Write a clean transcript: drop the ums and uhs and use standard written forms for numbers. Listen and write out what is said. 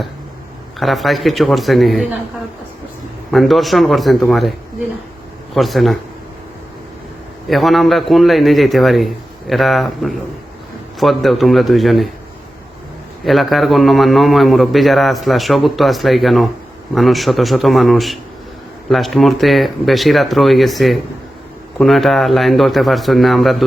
খারাপ কাজ কিছু করছে নি? জি না, খারাপ কাজ করছে। মানে দর্শন করছেন তোমারে? জি না। করছে না। এখন আমরা কোন লাইনে যেতে পারি? এরা পথ দেও তোমরা দুইজনে। এলাকার গণ্যমান্যময় মুরব্বী যারা আসলা সব তো আসলাই কেন, মানুষ শত শত মানুষ। লাস্ট মুহূর্তে বেশি রাত্র হয়ে গেছে, কোনো একটা লাইন ধরতে পারছেন না। আমরা।